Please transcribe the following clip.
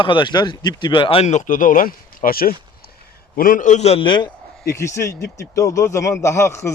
Arkadaşlar dip dibe aynı noktada olan aşı. Bunun özelliği ikisi dip dipte olduğu zaman daha hızlı.